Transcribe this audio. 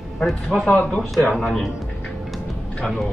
あれ、翼どうしてあんなに、